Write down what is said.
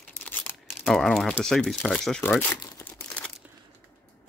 Oh, I don't have to save these packs. That's right.